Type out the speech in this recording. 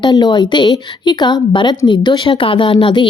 అయితే ఇక భరత్ నిర్దోష కాదా అన్నది.